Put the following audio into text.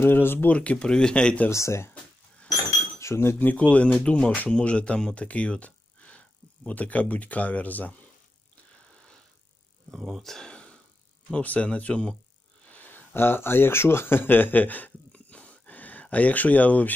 При розборці перевіряйте все. Що ніколи не думав, що може там отакий от, отака будь каверза. От. Ну все, на цьому. А якщо я взагалі.